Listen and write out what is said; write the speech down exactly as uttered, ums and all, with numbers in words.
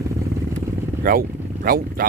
Rau, rau.